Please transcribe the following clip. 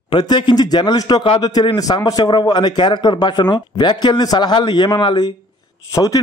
ప్రత్యేకించి జర్నలిస్టో కాదో తెలియని సాంబశివరావు అనే క్యారెక్టర్ భాషను, వ్యాఖ్యల్ని, సలహాల్ని ఏమనాలి? సౌత్.